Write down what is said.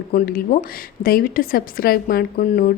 ಮಾಡ್ಕೊಂಡಿಲ್ವೋ ದಯವಿಟ್ಟು ಸಬ್ಸ್ಕ್ರೈಬ್ ಮಾಡ್ಕೊಂಡು ನೋಡಿ.